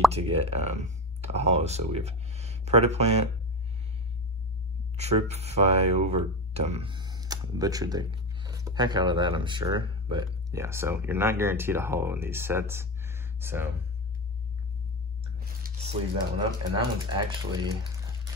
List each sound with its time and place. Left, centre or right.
0.1 s speech: centre
4.9 s speech: centre
15.3 s speech: right